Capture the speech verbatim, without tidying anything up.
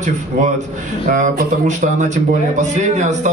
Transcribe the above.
Вот, потому что она тем более последняя осталась.